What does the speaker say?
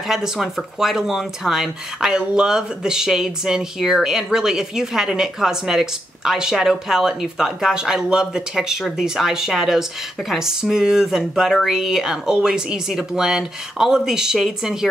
I've had this one for quite a long time. I love the shades in here, and really, if you've had an It Cosmetics eyeshadow palette and you've thought, gosh, I love the texture of these eyeshadows. They're kind of smooth and buttery, always easy to blend. All of these shades in here